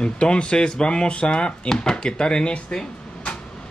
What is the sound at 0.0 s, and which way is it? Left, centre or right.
Speech, left.